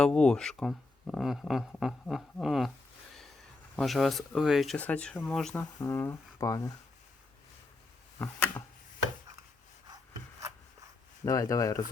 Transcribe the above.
Вушком. Може, вас вичесати ще можна? Пане. Давай, давай,.